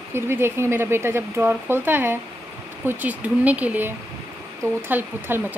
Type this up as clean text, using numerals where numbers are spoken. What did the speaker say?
फिर भी देखेंगे मेरा बेटा जब ड्रॉअर खोलता है कोई चीज़ ढूंढने के लिए तो उथल पुथल मचा।